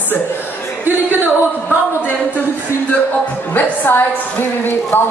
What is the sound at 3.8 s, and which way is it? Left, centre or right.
A woman's voice, left.